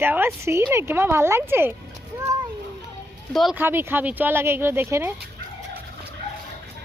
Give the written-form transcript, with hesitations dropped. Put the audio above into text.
আমার শ্রী নাকি মা, ভাল লাগছে? দোল খাবি খাবি, চল আগে এগুলো দেখে নে।